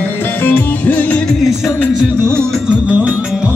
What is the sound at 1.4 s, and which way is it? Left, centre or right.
Music, centre.